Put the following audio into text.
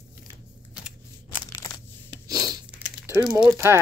Two more packs.